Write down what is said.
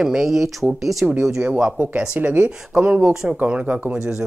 में ये छोटी सी वीडियो जो है वो आपको कैसी लगी, कमेंट बॉक्स में कमेंट करके मुझे।